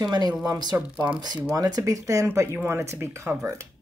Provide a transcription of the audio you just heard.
Too many lumps or bumps. You want it to be thin, but you want it to be covered.